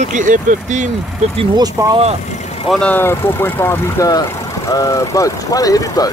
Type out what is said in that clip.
Suzuki F15, 15 horsepower on a 4.5 meter boat. It's quite a heavy boat.